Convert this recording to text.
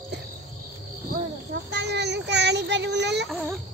ସକାଳ ହେଲେ ସେ ଆଣିପାରିବୁ ନା।